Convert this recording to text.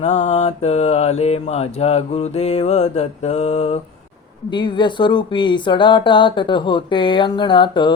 आले माझ्या गुरुदेव दत्त. दिव्य स्वरूपी सडा टाकत होते अंगणात.